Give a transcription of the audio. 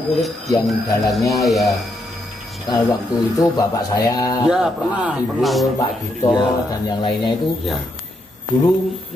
Kulit yang dalangnya ya kalau waktu itu bapak saya, Ya, pernah, Ibu, Pak Gito, dan yang lainnya itu dulu.